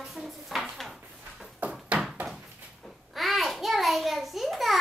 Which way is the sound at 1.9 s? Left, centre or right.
Centre.